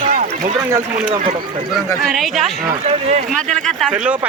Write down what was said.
ముగ్గురం కలిసి మునుగుదాం పద ఒకసారి. రైటా? మధ్యలో. సెల్లు.